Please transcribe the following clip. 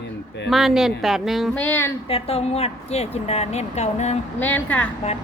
มาเน้น81 แม่น แต่ต้องงวดเจ๊จินดาเน้น91 แม่นค่ะ บัด